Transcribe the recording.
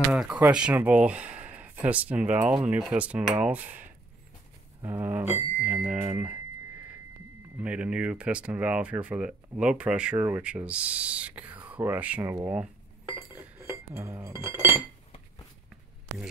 Questionable piston valve, new piston valve. And then made a new piston valve here for the low pressure, which is questionable. There's